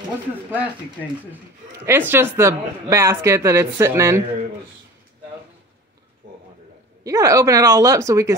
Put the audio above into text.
What's this plastic thing, Sissy? It's just the basket that it's sitting in. It was 1,200, I think. You got to open it all up so we can